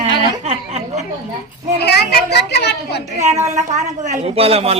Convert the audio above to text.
నేను వాళ్ళ పానకు. రూపాయల.